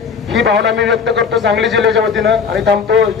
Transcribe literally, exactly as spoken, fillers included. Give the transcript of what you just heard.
ही भावना मी व्यक्त करतो सांगली जिल्ह्याच्या वतीनं आणि थांबतो.